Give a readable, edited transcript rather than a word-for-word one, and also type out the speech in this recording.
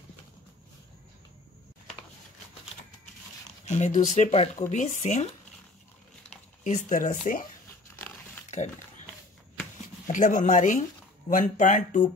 हमें दूसरे पार्ट को भी सेम इस तरह से करना, मतलब हमारे 1 पार्ट, 2।